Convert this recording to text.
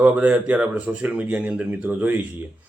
એવા બધા અત્યારે આપણે સોશિયલ મીડિયાની અંદર મિત્રો જોઈએ છીએ.